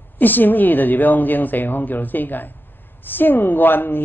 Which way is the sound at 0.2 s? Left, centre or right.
Left.